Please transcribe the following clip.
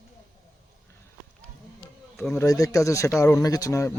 তো বন্ধুরা এই দেখতে পাচ্ছ সেটা আর অন্য কিছু নয়।